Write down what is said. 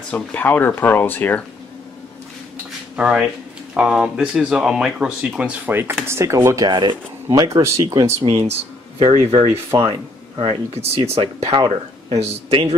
Some powder pearls here. All right, this is a microsequence flake. Let's take a look at it. Microsequence means very, very fine. All right, you can see it's like powder. And it's dangerous.